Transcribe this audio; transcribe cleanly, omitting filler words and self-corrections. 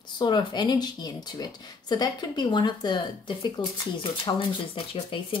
sort of energy into it. So that could be one of the difficulties or challenges that you're facing.